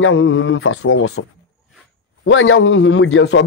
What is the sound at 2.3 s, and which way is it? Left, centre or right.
Speech, left.